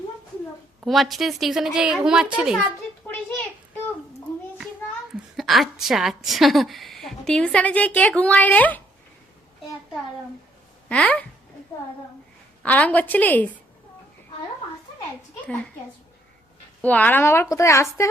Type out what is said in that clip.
ঘুমাচ্ছিলিস টিউশনে যে ঘুমাচ্ছিলিস? সাবজেক্ট পড়েছি, একটু ঘুমিয়েছিলাম। আচ্ছা আচ্ছা, টিউশনে যে কে ঘুমায় রে? একটা আরাম। হ্যাঁ, একটা আরাম। আরাম করছিলিস? আরাম আসে না আজকে, কালকে আসবে। ও আরাম আবার কোথায় আসতে?